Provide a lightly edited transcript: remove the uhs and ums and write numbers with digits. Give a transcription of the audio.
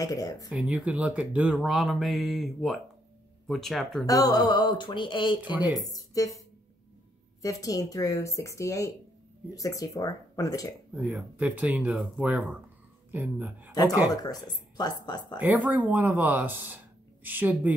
Negative. And you can look at Deuteronomy, what? What chapter in Deuteronomy? 28. 28. And it's 15 through 68, 64, one of the two. Yeah, 15 to wherever. And that's all the curses. Plus, plus, plus. Every one of us should be